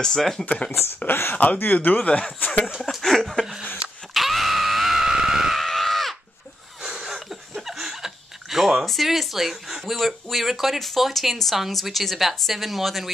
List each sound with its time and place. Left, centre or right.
0.0 s speech: centre
1.3 s speech: left
2.0 s speech: left
2.8 s chuckle: centre
4.1 s screaming: centre
5.6 s screaming: centre
6.8 s a sound: centre
8.8 s speech: centre